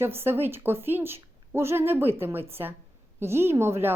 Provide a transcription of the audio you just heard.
Всевидько Фінч уже не битиметься. Їй, мовляв,